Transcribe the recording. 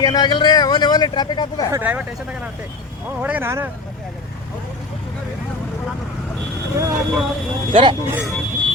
ಏನಾಗಿಲ್ರಿ, ಓಲೆ ಓಲೆ, ಟ್ರಾಫಿಕ್ ಆಗ್ತದ. ಡ್ರೈವರ್ ಟೆನ್ಷನ್ ಅಷ್ಟೇ. ಹ್ಞೂ, ಹೊಡಗ ನಾನು. ಸರಿ.